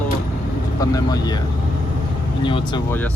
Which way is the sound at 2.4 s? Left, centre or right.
Centre.